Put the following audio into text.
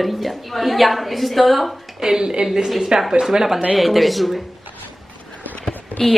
Y ya, eso es todo el este. Espera, pues sube la pantalla y ahí te ves. Sube? Y